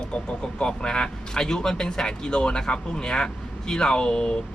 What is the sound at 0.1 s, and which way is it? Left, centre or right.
Speech, left.